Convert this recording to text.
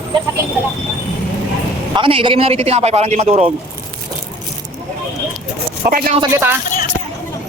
Akin na, ilagay mo na rito yung tinapay para hindi madurog. Papark lang ako saglit ha.